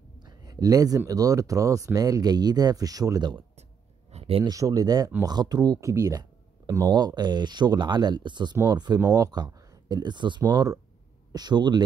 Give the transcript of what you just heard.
لازم إدارة راس مال جيدة في الشغل دوت، لأن الشغل ده مخاطره كبيرة. الشغل على الاستثمار في مواقع الاستثمار شغل.